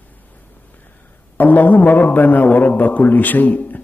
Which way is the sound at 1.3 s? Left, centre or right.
Left.